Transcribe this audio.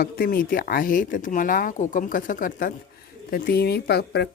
बघते मी इथे आहे, तर तुम्हाला कोकम कसं करतात तर ती मी.